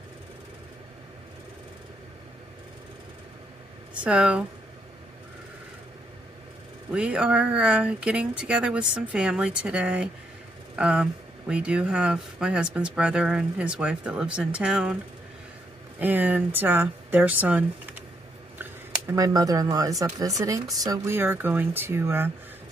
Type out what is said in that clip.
So we are getting together with some family today. We do have my husband's brother and his wife that lives in town, and their son. And my mother-in-law is up visiting, so we are going to